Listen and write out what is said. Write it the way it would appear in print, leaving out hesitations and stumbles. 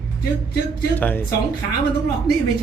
จึ๊กจึ๊กจึ๊ก ใช่ สองขามันต้องล็อกนี่ไม่